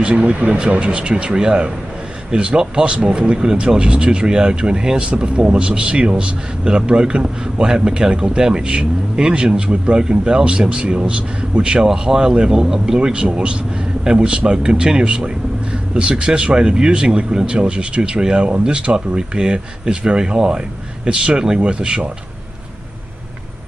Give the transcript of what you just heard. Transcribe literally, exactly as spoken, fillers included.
Using Liquid Intelligence two three oh. It is not possible for Liquid Intelligence two three oh to enhance the performance of seals that are broken or have mechanical damage. Engines with broken valve stem seals would show a higher level of blue exhaust and would smoke continuously. The success rate of using Liquid Intelligence two three oh on this type of repair is very high. It's certainly worth a shot.